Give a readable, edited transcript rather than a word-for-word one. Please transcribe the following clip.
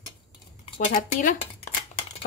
Puas hatilah.